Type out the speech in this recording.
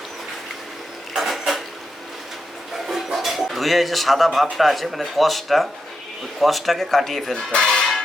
ধুয়ে যে সাদা ভাবটা আছে, মানে কষটা, ওই কষটাকে কাটিয়ে ফেলতে হবে।